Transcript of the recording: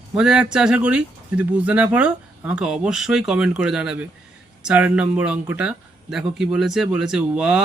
বোঝা যাচ্ছে আশা করি। যদি বুঝতে না পারো আমাকে অবশ্যই কমেন্ট করে জানাবে। 4 নম্বর অঙ্কটা দেখো কি বলেছে, বলেছে।